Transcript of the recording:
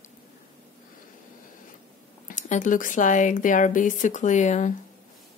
It looks like they are basically